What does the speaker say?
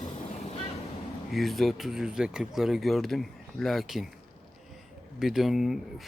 %30, %40'ları gördüm. Lakin bidon.